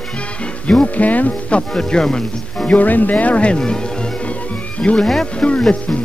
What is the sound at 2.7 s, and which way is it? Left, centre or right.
Speech, left.